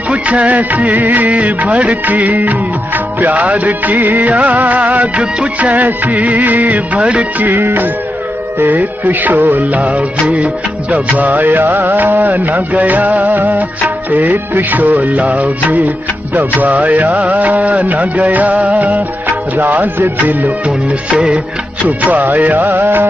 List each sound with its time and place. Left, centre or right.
0.1 s music of bollywood: right
8.5 s music of bollywood: right
20.2 s music of bollywood: right
21.8 s music of bollywood: right